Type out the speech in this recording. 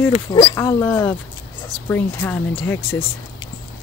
Beautiful. I love springtime in Texas.